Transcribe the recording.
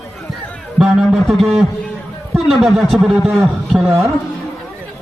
12 নম্বর থেকে 3 নম্বর যাচ্ছে পরিণত খেলোয়াড়।